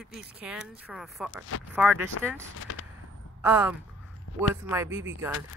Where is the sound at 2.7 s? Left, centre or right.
Left.